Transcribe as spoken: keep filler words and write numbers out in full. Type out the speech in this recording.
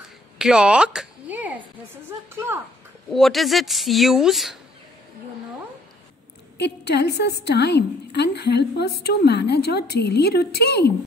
Clock. Yes, this is a clock. What is its use? You know? It tells us time and helps us to manage our daily routine.